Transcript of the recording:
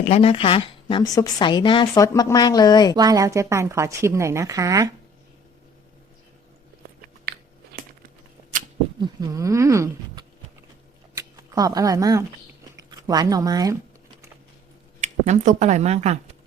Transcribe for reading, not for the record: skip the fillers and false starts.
แล้วนะคะ น้ำซุปใสน่าซดมากๆเลย ว่าแล้วเจ๊ปานขอชิมหน่อยนะคะ กรอบอร่อยมาก หวานหน่อไม้ น้ำซุปอร่อยมากค่ะ